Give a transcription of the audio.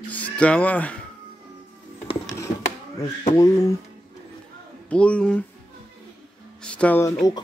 Stella. There's Bloom. Bloom. Stella and all.